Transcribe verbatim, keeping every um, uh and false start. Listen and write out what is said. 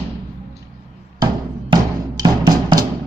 (no speech)